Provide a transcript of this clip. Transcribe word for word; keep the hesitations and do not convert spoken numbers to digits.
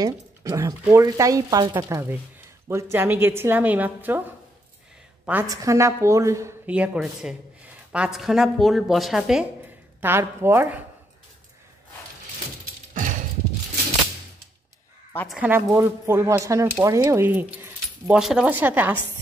পোলটাই পাল্টাতে হবে বলছে। আমি গেছিলাম এইমাত্র, পাঁচখানা পোল ইয়ে করেছে, পাঁচখানা পোল বসাবে, তারপর পাঁচখানা বোল পোল বসানোর পরে ওই বসাতে বসাতে আসছে।